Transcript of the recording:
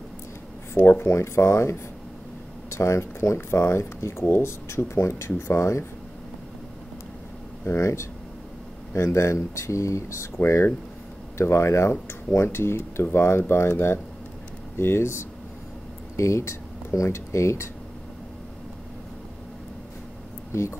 4.5 times 0.5 equals 2.25. All right, and then t squared, divide out, 20 divided by that is 8.8 equals.